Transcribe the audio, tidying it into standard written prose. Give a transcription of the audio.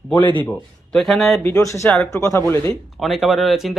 বলে দিব। তো এখানে ভিডিওর শেষে আরেকটু কথা বলে দিই, অনেক আবার চিন্তা।